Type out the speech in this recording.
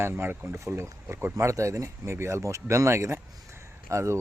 Plan ಮಾಡಿಕೊಂಡು full workout ಮಾಡ್ತಾಯಿದ್ದೀನಿ. May be almost done ಆಗಿದೆ ಅದು.